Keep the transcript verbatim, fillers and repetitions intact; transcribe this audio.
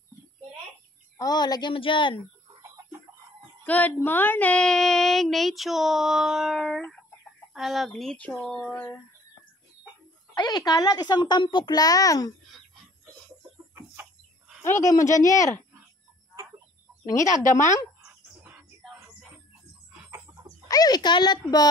Oh, lagyan mo dyan. Good morning, nature. I love nature. Ay, ikalat. Isang tampok lang. Ano lagay mo dyan, Yer? Nangita, damang? Ayaw, ikalat ba?